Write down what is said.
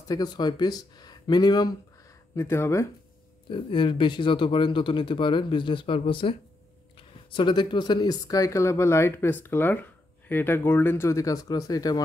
থেকে 6 piece minimum নিতে হবে, এর বেশি যত পারেন তত নিতে পারেন বিজনেস পারপাসে। সো এটা দেখতে পাচ্ছেন স্কাই কালার বা light paste colour, এটা গোল্ডেন যদি কাজ করা আছে। এটা।